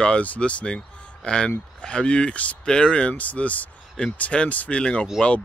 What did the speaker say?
Guys listening, and have you experienced this intense feeling of well?